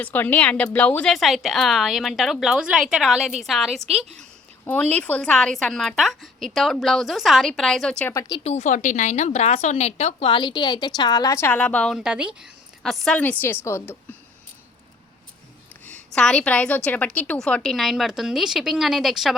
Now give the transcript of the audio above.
చేసుకోండి. And blouses అయితే ఏమంటారు, బ్లౌజ్లు అయితే రాలేదు ఈ సారీస్కి. ఓన్లీ ఫుల్ సారీస్ అనమాట, without blouse. Sorry price వచ్చేటప్పటికి 249. Brasso net quality అయితే చాలా చాలా బాగుంటుంది, అస్సలు మిస్ చేసుకోవద్దు. సారీ ప్రైస్ వచ్చేటప్పటికి 249 పడుతుంది. షిప్పింగ్ అనేది ఎక్స్ట్రా.